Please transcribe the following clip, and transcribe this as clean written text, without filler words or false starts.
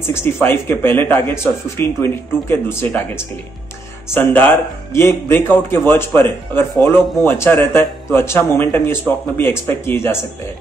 65 के पहले टारगेट्स और 1522 के दूसरे टारगेट्स के लिए। संधार ये एक ब्रेकआउट के वर्ज पर है, अगर follow up move अच्छा रहता है तो अच्छा मोमेंटम ये स्टॉक में भी एक्सपेक्ट किए जा सकते हैं।